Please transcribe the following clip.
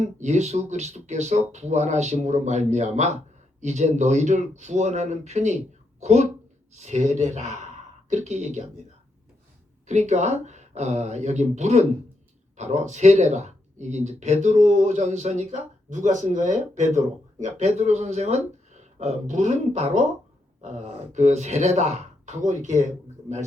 예수 그리스도께서 부활하심으로 말미암아 이제 너희를 구원하는 편이 곧 세례라, 그렇게 얘기합니다. 그러니까 여기 물은 바로 세례라. 이게 이제 베드로전서니까 누가 쓴 거예요? 베드로. 그러니까 베드로 선생은 물은 바로 그 세례다 하고 이렇게.